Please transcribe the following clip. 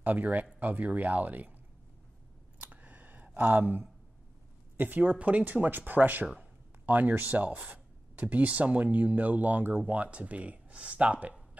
of your reality. If you are putting too much pressure on yourself to be someone you no longer want to be, stop it.